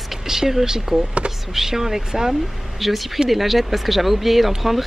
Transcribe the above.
Chirurgicaux qui sont chiants avec ça. J'ai aussi pris des lingettes parce que j'avais oublié d'en prendre.